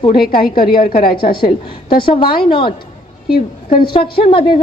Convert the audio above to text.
पुढे काही करिअर करायचं असेल, तसं why not की कन्स्ट्रक्शनमध्ये.